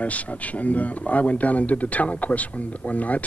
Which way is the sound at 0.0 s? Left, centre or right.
Left.